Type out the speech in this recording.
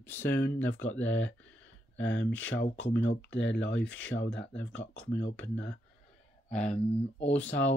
Soon they've got their show coming up, their live show that they've got coming up and that. Also,